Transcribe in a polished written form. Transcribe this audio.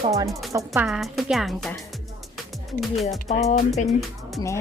กรณ์ตกปลาทุกอย่างจ้ะ เป็นเหยื่อปลอมเป็นแหน